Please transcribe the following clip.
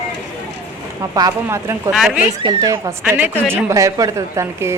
మా పాప మాత్రం కొత్త ప్లేస్కి వెళ్తే ఫస్ట్ అయితే కొంచెం భయపడుతుంది తనకి.